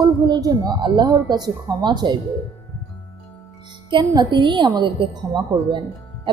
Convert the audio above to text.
ভুলের জন্য আল্লাহর কাছে ক্ষমা চাইব, কেননা তিনিই আমাদেরকে ক্ষমা করবেন।